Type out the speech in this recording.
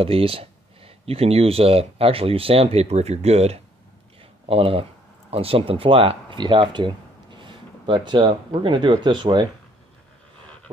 Of these. You can use actually use sandpaper if you're good on something flat if you have to. But we're going to do it this way.